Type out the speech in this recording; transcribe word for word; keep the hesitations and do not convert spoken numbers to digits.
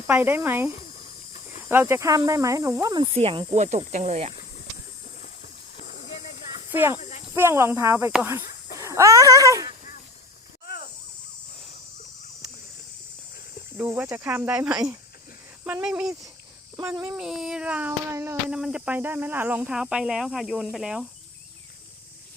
ไปได้ไหม เราจะข้ามได้ไหมหนูว่ามันเสี่ยงกลัวตกจังเลยอะ เฟี้ยงเฟี้ยงรองเท้าไปก่อน ว้าย ดูว่าจะข้ามได้ไหม มันไม่มี มันไม่มีราวอะไรเลยนะ มันจะไปได้ไหมล่ะ รองเท้าไปแล้วค่ะ โยนไปแล้ว